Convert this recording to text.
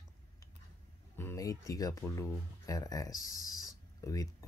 Mate 30 RS with.